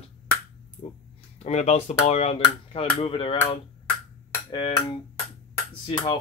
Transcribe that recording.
I'm going to bounce the ball around and kind of move it around and see how